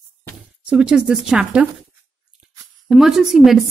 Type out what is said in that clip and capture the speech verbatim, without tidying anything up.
So which is this chapter? Emergency medicine.